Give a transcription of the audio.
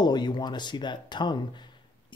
You want to see that tongue.